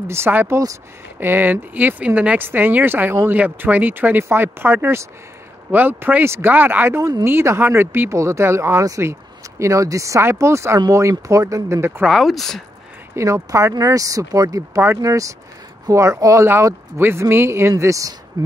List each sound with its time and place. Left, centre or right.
0.1 s speech: right
6.2 s speech: right
6.5 s speech: right
8.1 s speech: right
12.1 s speech: centre
13.1 s speech: right
17.0 s speech: right